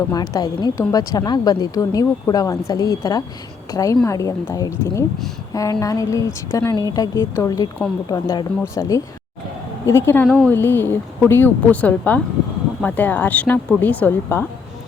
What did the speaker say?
ಮಾಡ್ತಾಯಿದ್ದೀನಿ. ತುಂಬ ಚೆನ್ನಾಗಿ ಬಂದಿತ್ತು. ನೀವು ಕೂಡ ಒಂದ್ಸಲ ಈ ಥರ ಟ್ರೈ ಮಾಡಿ ಅಂತ ಹೇಳ್ತೀನಿ. ಆ್ಯಂಡ್ ನಾನಿಲ್ಲಿ ಚಿಕನ್ನ ನೀಟಾಗಿ ತೊಳೆದಿಟ್ಕೊಂಬಿಟ್ಟು ಒಂದು 2-3 ಸಲ ಇದಕ್ಕೆ ನಾನು ಇಲ್ಲಿ ಪುಡಿ ಉಪ್ಪು ಸ್ವಲ್ಪ ಮತ್ತು ಅರಿಶಿನ ಪುಡಿ ಸ್ವಲ್ಪ.